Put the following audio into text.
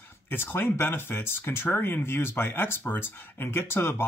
Its claimed benefits, contrarian views by experts, and get to the